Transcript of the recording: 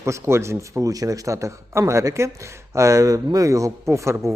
Пошкоджень в Сполучених Штатах Америки. Ми його пофарбували.